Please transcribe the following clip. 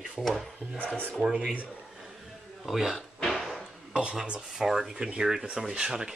Before. It's got squirrelies. Oh yeah. Oh, that was a fart. You couldn't hear it because somebody shut a